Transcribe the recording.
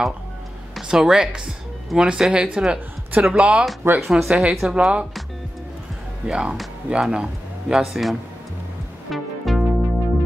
So Rex, you want to say hey to the vlog? Rex, want to say hey to the vlog? Y'all know. Y'all see him.